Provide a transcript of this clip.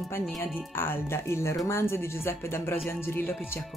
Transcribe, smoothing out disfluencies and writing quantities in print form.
Compagnia di Alda, il romanzo di Giuseppe D'Ambrosio Angelillo che ci